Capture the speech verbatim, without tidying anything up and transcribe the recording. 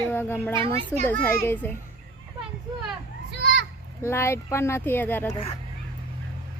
ગામડામાં શું દશાઈ ગઈ છે, લાઇટ પણ નથી અત્યારે તો.